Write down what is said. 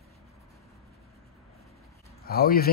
Hou je